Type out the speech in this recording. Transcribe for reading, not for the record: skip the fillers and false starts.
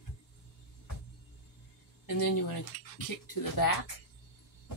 And then you want to kick to the back.